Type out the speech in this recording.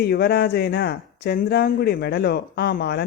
యువరాజైన చంద్రాంగుడి మెడలో ఆ మాలను.